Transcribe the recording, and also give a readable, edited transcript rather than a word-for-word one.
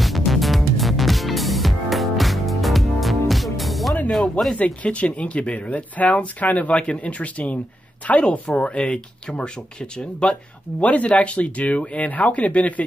So you want to know, what is a kitchen incubator? That sounds kind of like an interesting title for a commercial kitchen, but what does it actually do and how can it benefit